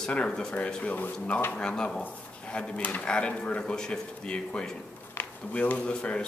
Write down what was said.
Center of the Ferris wheel was not ground level, there had to be an added vertical shift to the equation. The wheel of the Ferris